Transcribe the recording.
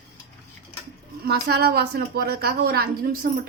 மசாலா வாசனை போகிறதுக்காக ஒரு 5 நிமிஷம் மட்டும்.